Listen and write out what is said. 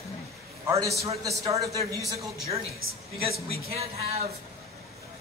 Artists who are at the start of their musical journeys, because we can't have